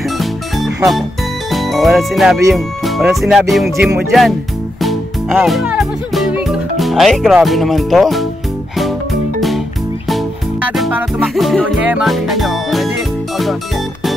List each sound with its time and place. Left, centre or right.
0.2 s music: centre
1.5 s speech: centre
2.5 s music: centre
10.0 s music: centre